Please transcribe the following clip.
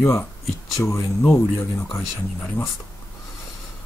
は1兆円の売り上げの会社になりますと。